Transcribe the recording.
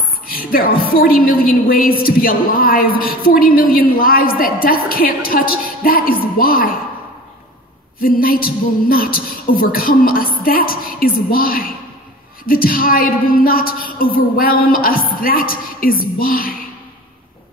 There are 40 million ways to be alive, 40 million lives that death can't touch. That is why. The night will not overcome us. That is why. The tide will not overwhelm us. That is why.